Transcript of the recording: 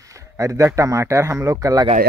और इधर टमाटर हम लोग का लगाया।